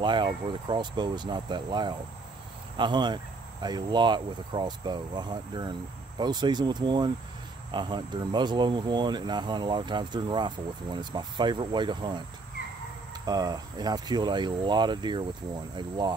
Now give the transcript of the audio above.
Loud, where the crossbow is not that loud. I hunt a lot with a crossbow. I hunt during bow season with one, I hunt during muzzleloading with one, and I hunt a lot of times during rifle with one. It's my favorite way to hunt. And I've killed a lot of deer with one, a lot.